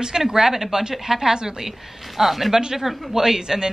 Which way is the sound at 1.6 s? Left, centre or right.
Centre.